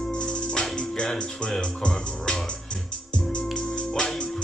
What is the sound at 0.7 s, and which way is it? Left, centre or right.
Speech, left.